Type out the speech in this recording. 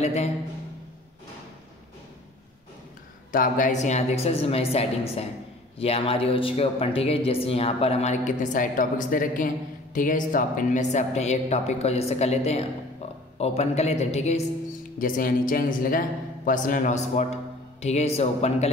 लेते हैं। तो आप गाइस यहाँ देख सकते हैं हमारी सेटिंग्स हैं, ये हमारी हो चुकी है ओपन, ठीक है। जैसे यहाँ पर हमारे कितने सारे टॉपिक्स दे रखे हैं, ठीक है। तो आप इनमें से अपने एक टॉपिक को जैसे कर लेते हैं, ओपन कर लेते हैं, ठीक है। जैसे यहाँ नीचे आएंगे इसे लगा पर्सनल हॉटस्पॉट, ठीक है, इसे ओपन कर।